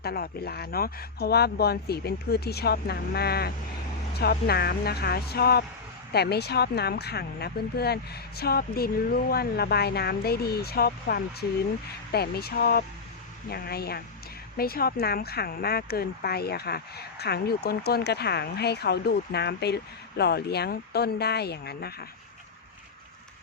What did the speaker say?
ตลอดเวลาเนาะเพราะว่าบอนสีเป็นพืชที่ชอบน้ำมาก ชอบน้ำนะคะ ชอบแต่ไม่ชอบน้ำขังนะเพื่อนๆ ชอบดินร่วนระบายน้ำได้ดี ชอบความชื้น แต่ไม่ชอบ ยังไงอะไม่ชอบน้ำขังมากเกินไปอะค่ะ ขังอยู่ก้นๆกระถางให้เขาดูดน้ำไปหล่อเลี้ยงต้นได้อย่างนั้นนะคะ